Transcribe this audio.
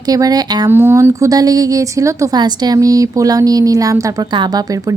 একেবারে এমন ক্ষুধা লেগে গিয়েছিল। তো ফার্স্টে আমি পোলাও নিয়ে নিলাম, তারপর কাবাব, এরপর।